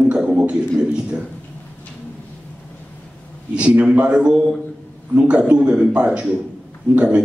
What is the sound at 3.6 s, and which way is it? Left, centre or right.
A man's voice, centre.